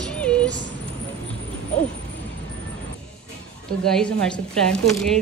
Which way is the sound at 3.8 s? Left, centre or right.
Centre.